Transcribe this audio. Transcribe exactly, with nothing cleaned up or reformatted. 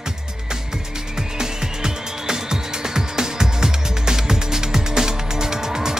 (no speech)